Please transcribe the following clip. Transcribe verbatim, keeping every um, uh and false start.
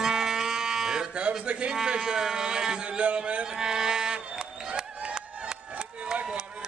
Here comes the Kingfisher, ladies and gentlemen. I think they like water.